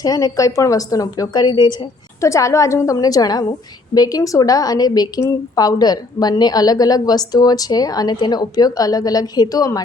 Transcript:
અને કંઈ પણ વસ્તુનો ઉપયોગ કરી દે છે. તો ચાલો આજે હું તમને જણાવું, બેકિંગ સોડા અને બેકિંગ પાવડર બંને અલગ અલગ વસ્તુઓ છે અને તેનો ઉપયોગ અલગ અલગ હેતુઓ માટે.